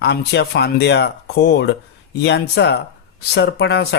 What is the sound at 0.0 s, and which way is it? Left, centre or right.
Speech, left.